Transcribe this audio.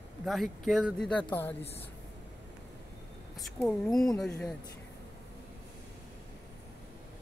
Da riqueza de detalhes. As colunas, gente.